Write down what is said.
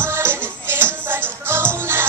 And it feels like a gold now.